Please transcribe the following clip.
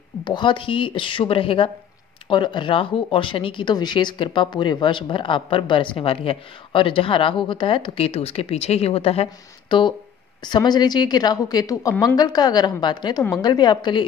बहुत ही शुभ रहेगा। और राहु और शनि की तो विशेष कृपा पूरे वर्ष भर आप पर बरसने वाली है। और जहां राहु होता है तो केतु उसके पीछे ही होता है। तो समझ लीजिए कि राहु, केतु और मंगल का अगर हम बात करें तो मंगल भी आपके लिए।